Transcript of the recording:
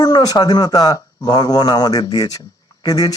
স্বাধীনতা ভগবান আমাদের দিয়েছেন। কে দিয়েছেন?